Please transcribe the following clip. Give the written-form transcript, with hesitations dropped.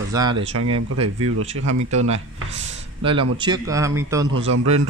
Ra để cho anh em có thể view được chiếc Hamilton này. Đây là một chiếc Hamilton thuộc dòng Range.